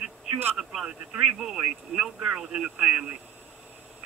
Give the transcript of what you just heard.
Two other brothers, the three boys, no girls in the family.